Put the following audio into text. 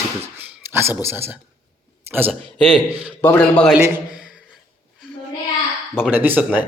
तिथंच. असा बस, असा असा. हे बाबड्याला बघायले, बाबड्या दिसत नाही.